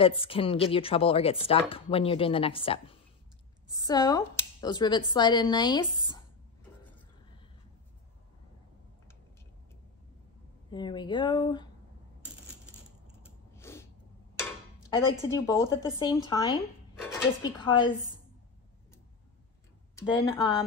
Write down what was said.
Rivets can give you trouble or get stuck when you're doing the next step. So those rivets slide in nice. There we go. I like to do both at the same time just because then